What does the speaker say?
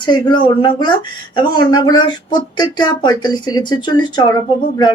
এগুলো ওড়নাগুলা, এবং ওড়নাগুলো প্রত্যেকটা 45 থেকে 46 চওড়া পাবো।